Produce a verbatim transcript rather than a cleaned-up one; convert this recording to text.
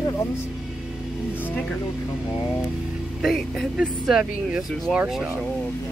On this sticker. It'll come off. They, this stuff you can just, just wash, wash off. off.